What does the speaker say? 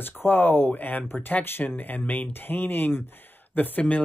Quo and protection and maintaining the